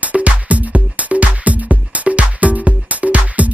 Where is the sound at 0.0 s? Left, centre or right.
Right.